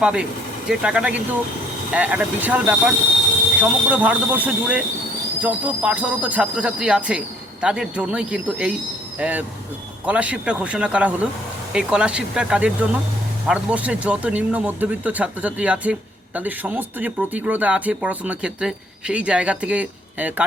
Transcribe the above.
পাবে, যে টাকাটা কিন্তু একটা বিশাল ব্যাপার। সমগ্র ভারতবর্ষ জুড়ে যত পাঠরত ছাত্রছাত্রী আছে তাদের জন্যই কিন্তু এই স্কলারশিপটা ঘোষণা করা হলো। এই স্কলারশিপটা কাদের জন্য? ভারতবর্ষের যত নিম্ন মধ্যবিত্ত ছাত্রছাত্রী আছে তাদের সমস্ত যে প্রতিকূলতা আছে পড়াশোনার ক্ষেত্রে, সেই জায়গা থেকে।